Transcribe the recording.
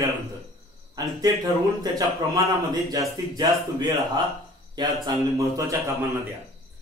त्यानंतर आणि ते ठरवून त्याच्या प्रमाणामध्ये जास्तीत जास्त वेळ हा या चांगल्या महत्वाच्या कामांना द्या.